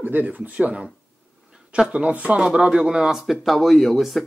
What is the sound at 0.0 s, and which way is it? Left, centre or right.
Speech, right.